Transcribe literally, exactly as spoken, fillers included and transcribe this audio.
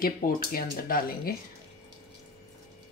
के पोट के अंदर डालेंगे।